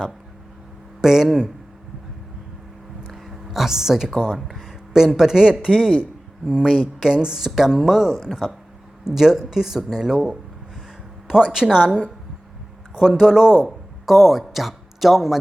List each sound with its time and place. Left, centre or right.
1.0 s speech: centre
3.1 s a sound: centre
4.4 s speech: centre